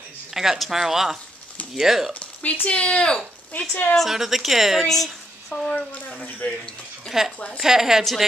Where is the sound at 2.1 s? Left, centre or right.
Left.